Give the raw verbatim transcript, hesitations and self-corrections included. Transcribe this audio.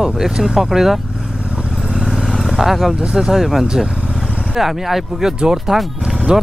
एकछिन पक्रिँदा पागल जस्तै छ यो मान्छे। हामी आइपुग्यो जोरथाङ। जोर।